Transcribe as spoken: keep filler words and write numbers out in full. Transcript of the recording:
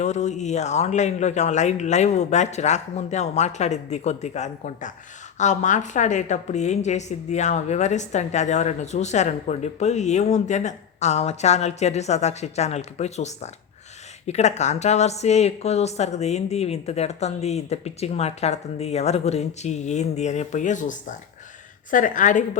ఎవరు ఈ ఆన్లైన్లోకి ఆమె line live batch రాకముందే ఆమె మాట్లాడిద్ది కొద్దిగా అనుకుంటా. ఆ మాట్లాడేటప్పుడు ఏం చేసిద్ది ఆమె వివరిస్తుంటే అది ఎవరైనా చూశారనుకోండి, పోయి ఏముంది అని ఆమె ఛానల్ చెర్రీ శతాక్షి ఛానల్కి పోయి చూస్తారు. ఇక్కడ కాంట్రవర్సీ ఎక్కువ చూస్తారు కదా, ఏంది ఇంత తిడుతుంది, ఇంత పిచ్చిగా మాట్లాడుతుంది, ఎవరి గురించి ఏంది అని పోయే చూస్తారు. సరే ఆడికి.